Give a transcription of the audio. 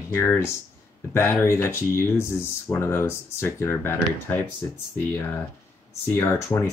Here's the battery that you use is one of those circular battery types. It's the CR20